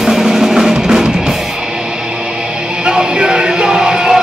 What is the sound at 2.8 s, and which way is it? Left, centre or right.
Music, centre.